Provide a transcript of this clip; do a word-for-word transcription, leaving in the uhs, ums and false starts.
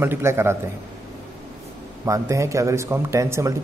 Multiply कराते हैं, मानते हैं कि अगर इसको हम टेन से मल्टीप्लाई।